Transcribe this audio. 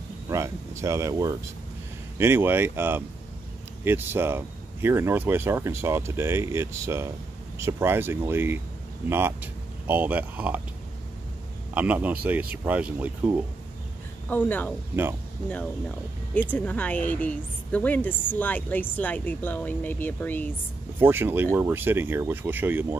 Right. That's how that works. Anyway, it's here in Northwest Arkansas today. It's surprisingly not all that hot. I'm not going to say it's surprisingly cool. Oh, no. No. No, no. It's in the high 80s. The wind is slightly, slightly blowing, maybe a breeze. Fortunately, where we're sitting here, which we'll show you more.